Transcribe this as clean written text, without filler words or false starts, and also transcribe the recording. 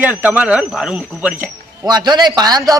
યાર, તમારે હે ને ભાડું મૂકવું પડી જાય. વાંધો નહીં, ભાડામાં તો.